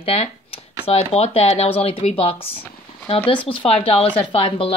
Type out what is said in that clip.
That. So I bought that, and that was only $3. Now this was $5 at Five and Below.